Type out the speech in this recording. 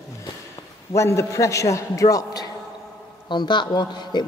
When the pressure dropped on that one, it